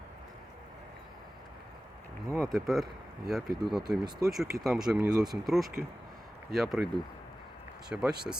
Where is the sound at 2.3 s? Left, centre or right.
Centre.